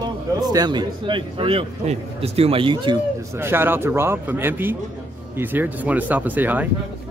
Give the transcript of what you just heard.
It's Stanley. Hey, how are you? Hey, just doing my YouTube. Just a shout out to Rob from EMPI. He's here. Just want to stop and say hi.